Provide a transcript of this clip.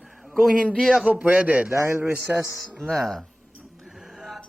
Kung hindi ako pwede dahil recess na.